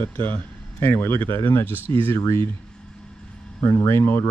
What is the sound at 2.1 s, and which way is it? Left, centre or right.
Speech, left.